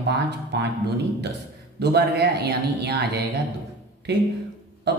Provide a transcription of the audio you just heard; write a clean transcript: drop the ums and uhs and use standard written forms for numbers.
5, 5 दूनी 10, 2 बार गया यानी यहाँ आ जाएगा 2, ठीक। अब